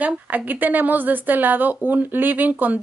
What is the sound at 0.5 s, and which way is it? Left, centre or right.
Speech, right.